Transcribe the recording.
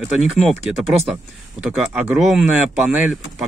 Это не кнопки, это просто вот такая огромная панель.